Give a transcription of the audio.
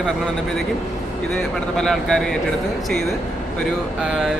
ഭരണം വന്നപ്പോഴത്തേക്കും ഇത് ഇവിടുത്തെ പല ആൾക്കാരും ഏറ്റെടുത്ത് ചെയ്ത് ഒരു.